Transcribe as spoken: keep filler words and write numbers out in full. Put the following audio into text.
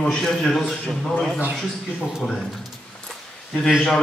Miłosierdzie rozciągnąłeś na wszystkie pokolenia. Ty wejrzałeś.